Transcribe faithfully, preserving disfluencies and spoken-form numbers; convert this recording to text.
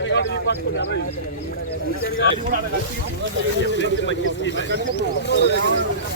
మంచి స్కీమ్.